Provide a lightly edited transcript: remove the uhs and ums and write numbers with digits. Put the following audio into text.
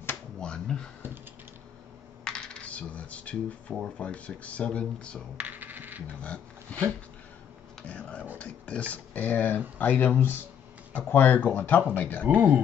1. So that's 2, 4, 5, 6, 7. So you know that. Okay. And I will take this. And items acquired go on top of my deck. Ooh.